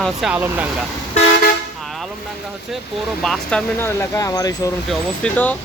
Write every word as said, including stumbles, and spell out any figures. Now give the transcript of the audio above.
হচ্ছে আলমডাঙ্গা। আর আলমডাঙ্গা হচ্ছে পৌর বাস টার্মিনাল এলাকায় আমার এই শোরুমটি অবস্থিত।